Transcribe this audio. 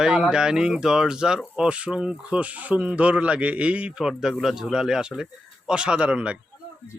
Dining দরজার অসংখ্য সুন্দর লাগে এই পর্দাগুলো ঝুলালে, আসলে অসাধারণ লাগে।